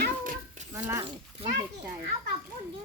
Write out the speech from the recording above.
มาล้างมาเฮ็ดใจ